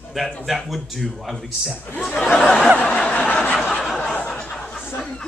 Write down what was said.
That would do. I would accept it.